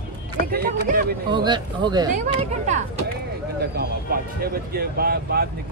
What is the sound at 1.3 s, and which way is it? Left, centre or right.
Speech, centre.